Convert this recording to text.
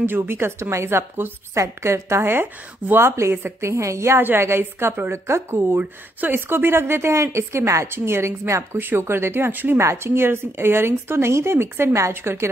जो भी कस्टमाइज आपको सेट करता है वो आप ले सकते हैं। ये आ जाएगा इसका प्रोडक्ट का कोड। सो इसको भी रख देते हैं। इसके मैचिंग इयररिंग्स मैं आपको शो कर देती हूँ। Actually matching earrings तो नहीं थे, mix and match करके।